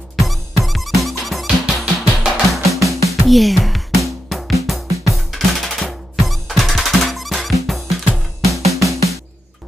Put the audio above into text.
Yeah.